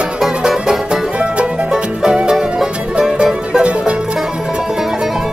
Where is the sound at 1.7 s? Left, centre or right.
Centre.